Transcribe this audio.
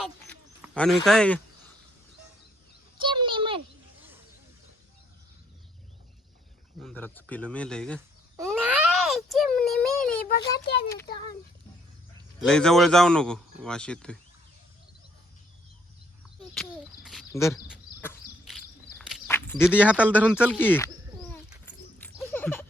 आणि काय? चिमणी म्हण. उंदराचं पिलं मेलंय का? नाही, चिमणी मेली बघा त्याचं तोंड. लय जवळ जाऊ नको, वास येतोय. धर दीदी, हाताला धरून चल की.